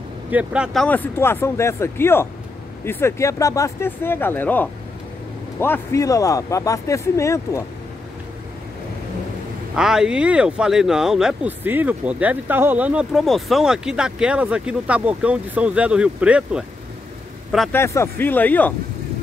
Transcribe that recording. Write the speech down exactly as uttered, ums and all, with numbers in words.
Porque pra tá uma situação dessa aqui, ó, isso aqui é pra abastecer, galera, ó. Ó a fila lá, pra abastecimento, ó. Aí eu falei, não, não é possível, pô. Deve tá rolando uma promoção aqui daquelas aqui no Tabocão de São José do Rio Preto, ué. Pra tá essa fila aí, ó.